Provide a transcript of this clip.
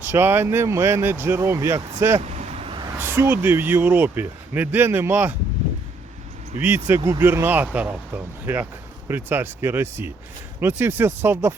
Звичайним менеджером, як це всюди в Європі. Ніде нема віце-губернаторів, там, як при царській Росії. Ну ці всі.